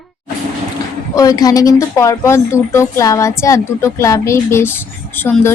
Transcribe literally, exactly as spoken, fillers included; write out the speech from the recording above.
ওইখানে কিন্তু পরপর দুটো ক্লাব আছে, আর দুটো ক্লাবেই বেশ সুন্দর।